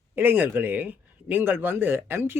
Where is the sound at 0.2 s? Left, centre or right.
Right.